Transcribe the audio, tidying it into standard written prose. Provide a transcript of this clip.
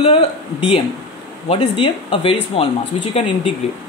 Dm. What is dm? A very small mass which you can integrate.